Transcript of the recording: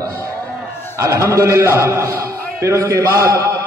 अल्हम्दुलिल्लाह। फिर उसके बाद।